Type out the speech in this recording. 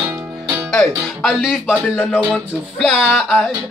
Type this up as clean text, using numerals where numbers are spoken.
Hey, I leave Babylon, I want to fly.